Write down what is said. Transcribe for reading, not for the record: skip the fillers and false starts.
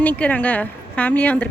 இன்றைக்கி நாங்கள் ஃபேமிலியாக வந்திருக்கோம்.